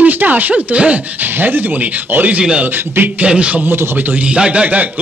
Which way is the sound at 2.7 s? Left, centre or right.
Right.